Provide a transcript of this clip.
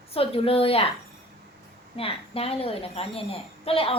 สดอยู่เลยอ่ะ เนี่ยได้เลยนะคะ เนี่ยก็เลยเอา